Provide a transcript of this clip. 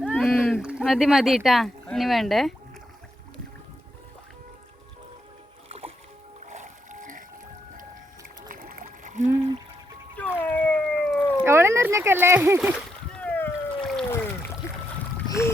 മതി മതി ട്ടാ, ഇനി വേണ്ടേ. ഓളെന്നെറിഞ്ഞൊക്കല്ലേ.